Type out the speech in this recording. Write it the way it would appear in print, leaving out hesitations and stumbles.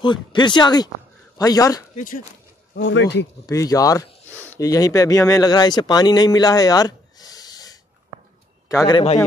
फिर से आ गई भाई यार। पीछे वो बैठी। अबे यार ये यहीं पे अभी हमें लग रहा है इसे पानी नहीं मिला है यार, क्या करें भाई।